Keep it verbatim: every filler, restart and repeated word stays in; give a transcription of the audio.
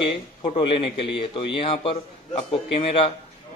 Photo लेने के लिए। तो यहाँ पर आपको कैमरा।